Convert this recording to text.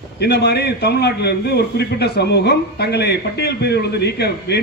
இந்த மாதிரி தமிழ்நாட்டிலிருந்து ஒரு குறிப்பிட்ட சமூகம் தங்களை பட்டியல் பிரிவிலிருந்து நீக்க.